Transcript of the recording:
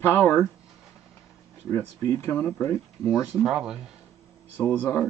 Power. So we got speed coming up, right? Morrison. Probably. Solazar.